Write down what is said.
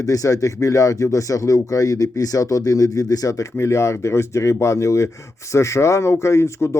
Мільярдів досягли України, 51,2 мільярди роздерибанили в США на українську.